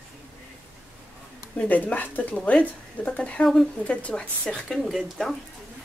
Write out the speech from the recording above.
من بعد ما حطيت البيض دابا كنحاول نقاد واحد ال cercle مقاده.